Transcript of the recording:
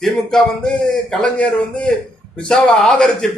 திமுக வந்து கலைஞர் வந்து மிசாவை ஆதரிச்சு.